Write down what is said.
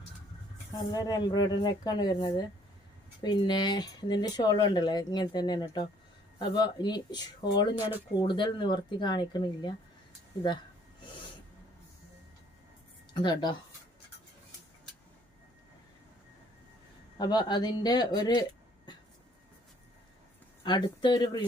നല്ലൊരു എംബ്രോയ്ഡറി നെക്കാണ് വരുന്നത്. പിന്നെ ഇതിന്റെ ഷോളുണ്ടല്ലോ, ഇങ്ങനെ തന്നെയാണ് കേട്ടോ. അപ്പോൾ ഇനി ഷോള് ഞാൻ കൂടുതൽ നിവർത്തി കാണിക്കണില്ല. ഇതാ ഇതാട്ടോ. അപ്പോൾ അതിന്റെ ഒരു അടുത്തൊരു.